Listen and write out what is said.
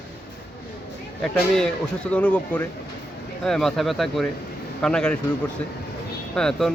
একটা মেয়ে অসুস্থতা অনুভব করে, হ্যাঁ, মাথা ব্যথা করে কান্নাকাটি শুরু করছে। হ্যাঁ, তখন।